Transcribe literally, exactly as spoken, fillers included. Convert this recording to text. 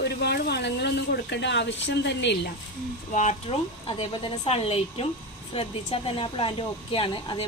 ഒരുപാട് വളങ്ങളൊന്നും കൊടുക്കേണ്ട ആവശ്യം തന്നെ ഇല്ല. വാട്ടറും അതേപോലെ തന്നെ സൺലൈറ്റും ശ്രദ്ധിച്ചാൽ തന്നെ ആ പ്ലാന്റ് ഓക്കെയാണ്. അതേ.